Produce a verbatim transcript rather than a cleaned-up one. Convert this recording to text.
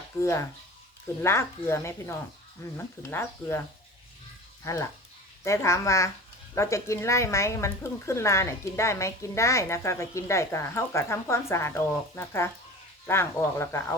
เกลือ ขึ้นล่าเกลือแม่พี่น้องอืมมันขึ้นล่าเกลือ นั่นแหละแต่ถามว่าเราจะกินได้ไหมมันเพิ่งขึ้นราเนี่ยกินได้ไหมกินได้นะคะก็กินได้ก็เฮาก็ทำความสะอาดออกนะคะ ล้างออกแล้วก็เอา